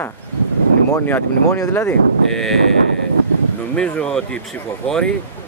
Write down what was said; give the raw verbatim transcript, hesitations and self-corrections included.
Μνημόνιο, αντιμνημόνιο δηλαδή. Ε, νομίζω ότι οι ψηφοφόροι